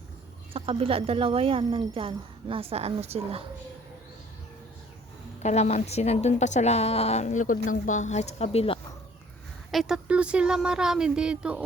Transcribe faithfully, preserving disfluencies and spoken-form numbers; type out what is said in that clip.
Sa kabila, dalawa yan, nandyan. Nasa ano sila. Kalamansi, nandun pa sa likod ng bahay sa kabila. Ay, tatlo sila, marami dito.